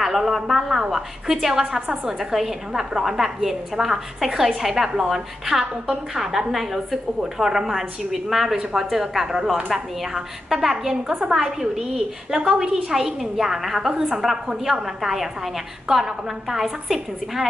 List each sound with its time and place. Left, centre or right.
0.0 s a woman's voice: centre
12.4 s a woman's voice: right
12.9 s a woman's voice: centre